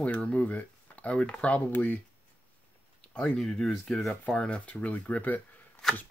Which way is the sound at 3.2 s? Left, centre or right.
Centre.